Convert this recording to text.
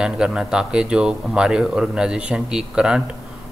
करना है ताकि जो हमारे ऑर्गेनाइजेशन की करंट।